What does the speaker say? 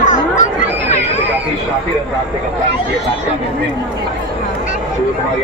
काफी शातिर अंदाज से कप्तानी की है पैट कमिंस ने। सूर्य कुमार।